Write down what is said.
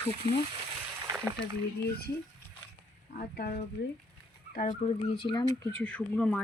শুকনো এটা দিয়ে দিয়েছি। আর তার উপরে দিয়েছিলাম কিছু শুকনো।